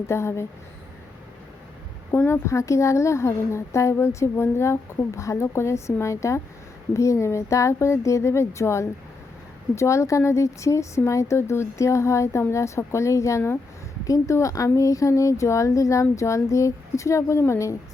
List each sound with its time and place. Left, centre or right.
0.1 s speech: left
2.1 s speech: left